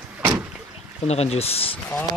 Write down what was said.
こんな感じです。